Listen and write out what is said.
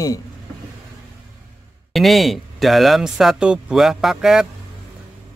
Ini dalam satu buah paket.